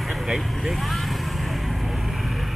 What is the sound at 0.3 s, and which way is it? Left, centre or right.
Speech, centre.